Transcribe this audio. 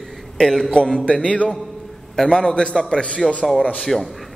El contenido, hermanos, de esta preciosa oración.